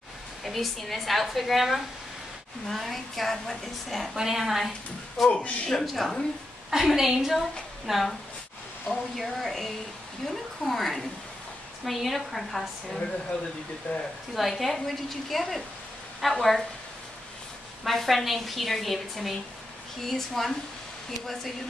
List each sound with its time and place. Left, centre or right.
0.4 s a woman's voice: centre
5.3 s a man's voice: left
5.7 s a woman's voice: centre
13.9 s speech: left
14.5 s a woman's voice: centre
17.8 s a woman's voice: centre